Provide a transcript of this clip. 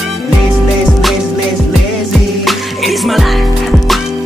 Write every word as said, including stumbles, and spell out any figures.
Lazy, lazy, lazy, lazy, lazy. It's my life.